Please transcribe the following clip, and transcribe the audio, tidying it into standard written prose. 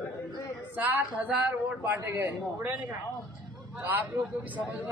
7,000 vote बांटे गए। तो आप लोग को भी समझना।